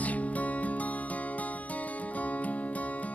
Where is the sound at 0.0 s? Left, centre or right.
Left.